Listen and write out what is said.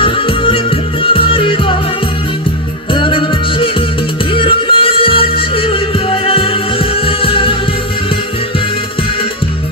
우리 던져버리고 너는 당신 이름마저 지울 거야.